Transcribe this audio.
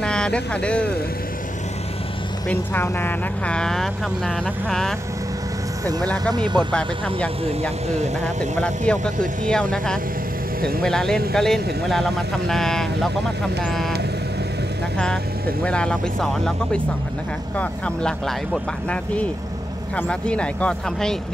นาเด้อค่ะเด้อ เป็นชาวนานะคะทำนานะคะ ถึงเวลาก็มีบทบาทไปทำอย่างอื่นอย่างอื่นนะคะ ถึงเวลาเที่ยวก็คือเที่ยวนะคะ ถึงเวลาเล่นก็เล่น ถึงเวลาเรามาทำนา เราก็มาทำนา นะคะ ถึงเวลาเราไปสอนเราก็ไปสอนนะคะ ก็ทำหลากหลายบทบาทหน้าที่ ทำหน้าที่ไหนก็ทำให้